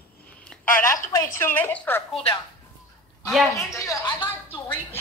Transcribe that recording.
All right, I have to wait 2 minutes for a cooldown. Yeah. Andrea, I got 3.